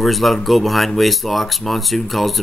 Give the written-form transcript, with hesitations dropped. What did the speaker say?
A lot of go behind waist locks. Monsoon calls the